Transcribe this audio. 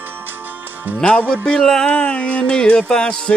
And I would be lying if I said.